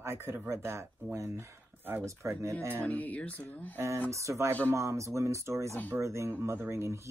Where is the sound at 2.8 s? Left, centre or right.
Left.